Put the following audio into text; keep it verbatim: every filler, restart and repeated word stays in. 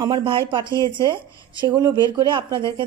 আমার ভাই পাঠিয়েছে, সেগুলো বের করে আপনাদেরকে।